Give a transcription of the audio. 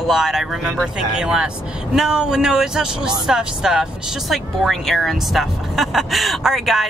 A lot. I remember thinking less. No, it's actually stuff. It's just like boring errand stuff. All right, guys.